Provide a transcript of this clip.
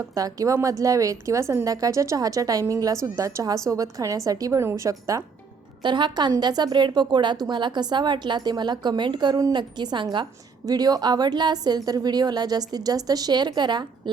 शकता किंवा मधल्या वेळेत किंवा संध्याकाळच्या चहाच्या टायमिंगलासुद्धा चहासोबत खाण्यासाठी बनवू शकता. तर हा कांद्याचा ब्रेड पकोडा तुम्हाला कसा वाटला ते मला कमेंट करून नक्की सांगा. व्हिडिओ आवडला असेल तर व्हिडिओला जास्तीत जास्त शेअर करा.